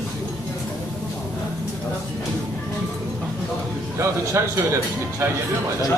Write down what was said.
Ya bir çay söylemiştik. Çay geliyor mu acaba?